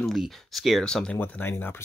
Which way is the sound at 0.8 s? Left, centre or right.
Centre.